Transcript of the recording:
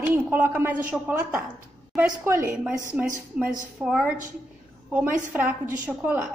Coloca mais achocolatado. Vai escolher mais forte ou mais fraco de chocolate.